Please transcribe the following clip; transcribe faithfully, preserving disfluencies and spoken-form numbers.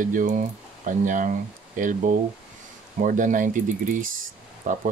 Yung kanyang elbow more than ninety degrees. Tapos